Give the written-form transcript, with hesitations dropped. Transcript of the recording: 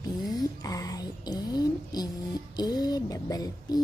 PINEAPP.